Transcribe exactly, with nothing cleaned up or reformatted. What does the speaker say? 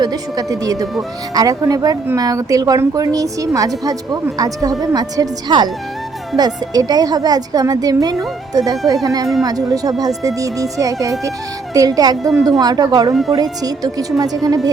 রোদে শুকাতে দিয়ে দেবো। আর এখন এবার তেল গরম করে নিয়েছি, মাছ ভাজবো। আজকে হবে মাছের ঝাল, ব্যাস এটাই হবে আজকে আমাদের মেনু। তো দেখো এখানে আমি মাছগুলো সব ভাজতে দিয়ে দিয়েছি একে একে। তেলটা একদম ধোঁয়াটা গরম করেছি, তো কিছু মাছ এখানে।